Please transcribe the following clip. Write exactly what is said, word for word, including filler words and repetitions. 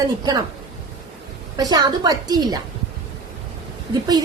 നിൽക്കണം. പക്ഷെ അത് പറ്റിയില്ല. ഇതിപ്പോ.